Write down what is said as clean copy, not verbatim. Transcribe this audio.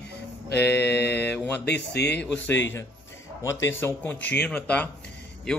uma DC, ou seja, uma tensão contínua, tá? Eu